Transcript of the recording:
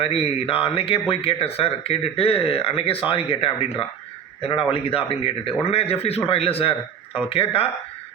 மாதிரி நான் அன்னைக்கே போய் கேட்டேன் சார், கேட்டுட்டு அன்னைக்கே சாரி கேட்டேன் அப்படின்றான். என்னடா வலிக்குதா அப்படின்னு கேட்டுட்டு உடனே ஜெஃப்ரி சொல்கிறான், இல்லை சார் அவள் கேட்டால்.